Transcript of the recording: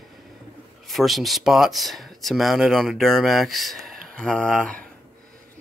For some spots to mount it on a Duramax.